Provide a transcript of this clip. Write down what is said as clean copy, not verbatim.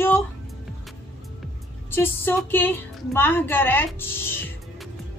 Tsuki Margaret.